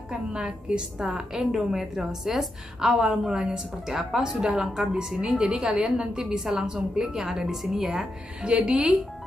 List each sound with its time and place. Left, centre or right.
0.1 s a woman's voice: centre
8.4 s a woman's voice: right